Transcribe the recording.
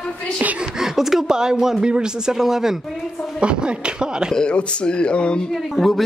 Let's go buy one. We were just at 7-Eleven. Oh my god. Okay, let's see. We'll be